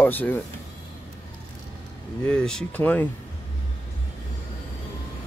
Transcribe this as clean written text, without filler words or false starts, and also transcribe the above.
Parts in it. Yeah, she clean.